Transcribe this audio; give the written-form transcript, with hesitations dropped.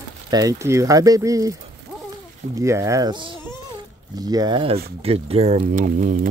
Thank you. Hi, baby. Yes. Yes. Good girl.